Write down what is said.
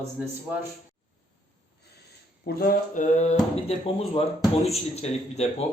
Haznesi var. Burada bir depomuz var. 13 litrelik bir depo.